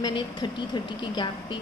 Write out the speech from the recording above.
मैंने 30-30 के गैप पे।